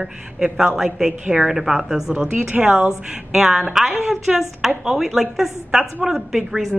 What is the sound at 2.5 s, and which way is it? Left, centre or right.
Speech, right.